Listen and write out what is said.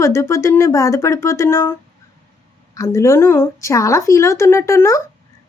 పొద్దు పొద్దున్నే బాధపడిపోతున్నావు? అందులోనూ చాలా ఫీల్ అవుతున్నట్టున్నావు.